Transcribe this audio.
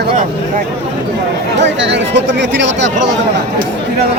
70 নিয়ে 3000 টাকা খরচ হতে পারে।